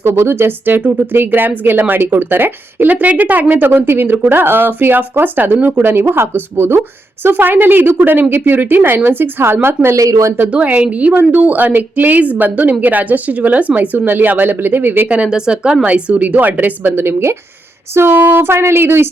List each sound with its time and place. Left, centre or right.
0.0 s speech: right
9.9 s speech: right
10.5 s speech: centre
17.9 s a sound: right